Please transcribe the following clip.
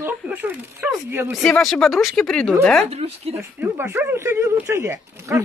Що ж делать? Все ваши подружки придут, да? Подружки. Люба, що ж у селі лучше є?